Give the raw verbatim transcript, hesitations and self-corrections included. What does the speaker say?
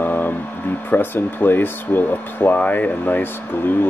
Um, the press in place will apply a nice glue.